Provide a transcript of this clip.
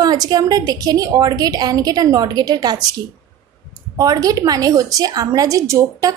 আজকে আমরা দেখে নিই or gate, and gate R not গেটের কাজ কী। অর গেট মানে হচ্ছে আমরা যে যোগটা